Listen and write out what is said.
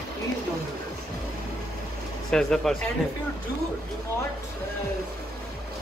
Please don't do this. Says the person. And if you do, do not.